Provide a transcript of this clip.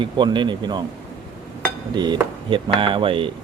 ริกป่นเด้นี่พี่น้อง พอดีเฮ็ดมาไว้